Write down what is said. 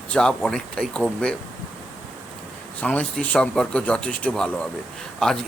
চাপ অনেকটাই কমবে। স্বামী স্ত্রীর সম্পর্ক যথেষ্ট ভালো হবে। আজকে।